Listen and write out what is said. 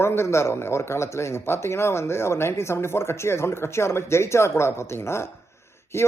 உணர்ந்திருந்தார் அவர் காலத்தில். நீங்கள் பார்த்தீங்கன்னா வந்து அவர் 1974 கட்சி ஆரம்பிச்சு ஜெயிச்சா கூட பார்த்தீங்கன்னா, ஹி.